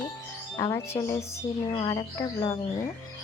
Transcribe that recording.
আবার চলে এসেছি নিউ আর একটা ব্লগ নিয়ে।